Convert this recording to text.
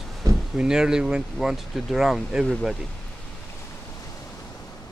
We nearly wanted to drown everybody.